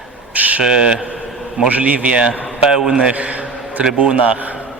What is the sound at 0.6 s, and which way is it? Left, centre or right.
Speech, right.